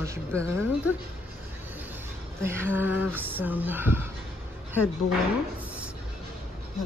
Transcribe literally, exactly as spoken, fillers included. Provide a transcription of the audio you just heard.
Bed. They have some headboards.